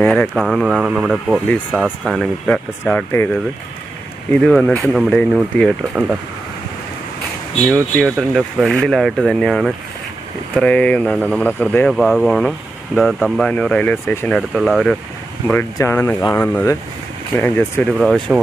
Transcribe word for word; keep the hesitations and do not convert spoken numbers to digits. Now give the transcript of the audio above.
നേരെ കാണുന്നതാണ് നമ്മുടെ പോലീസ് ആസ്ഥാനം. ഇപ്പോൾ സ്റ്റാർട്ട് ചെയ്തത്. ഇത് വന്നിട്ട് നമ്മുടെ ന്യൂ തിയേറ്റർ ഉണ്ടോ, ന്യൂ തിയേറ്ററിന്റെ ഫ്രണ്ടിലായിട്ട് തന്നെയാണ് ഇത്രയും എന്താണ് നമ്മുടെ ഹൃദയഭാഗമാണ്. ഇതാ തമ്പാനൂർ റെയിൽവേ സ്റ്റേഷന്റെ അടുത്തുള്ള ഒരു ബ്രിഡ്ജാണെന്ന് കാണുന്നത്. ഞാൻ ജസ്റ്റ് ഒരു പ്രാവശ്യം.